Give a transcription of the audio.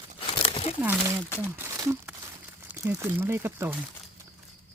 เฮ็ดหน้าเลยจ้ะ เคลียร์ขึ้นมาเลยกับตอง